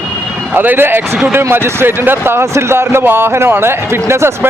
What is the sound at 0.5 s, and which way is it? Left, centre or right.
A man's voice, right.